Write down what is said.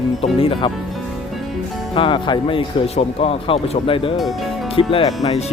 ตรงนี้นะครับ ถ้าใครไม่เคยชมก็เข้าไปชมได้เด้อคลิปแรกในชี